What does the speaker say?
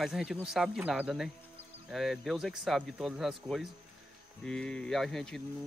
Mas a gente não sabe de nada, né? Deus é que sabe de todas as coisas e a gente